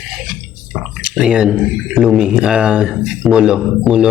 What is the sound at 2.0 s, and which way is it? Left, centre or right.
A man's voice, centre.